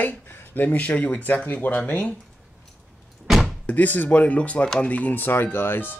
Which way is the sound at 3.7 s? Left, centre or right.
Left.